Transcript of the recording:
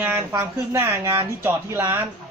งานความคืบหน้างานที่จอดที่ร้าน